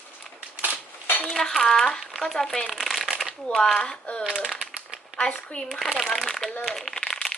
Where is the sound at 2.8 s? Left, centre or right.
Centre.